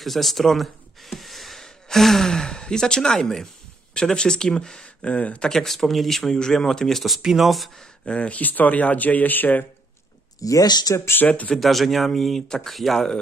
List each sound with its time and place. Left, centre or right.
0.0 s speech: centre
4.8 s speech: left
5.5 s speech: centre
7.2 s speech: centre
7.8 s speech: left
10.9 s speech: left
11.2 s speech: left
11.5 s speech: centre